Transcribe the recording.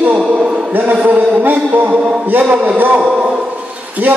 De nuestro documento y él lo leyó. Y